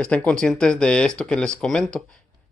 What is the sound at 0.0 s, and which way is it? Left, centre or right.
Speech, centre.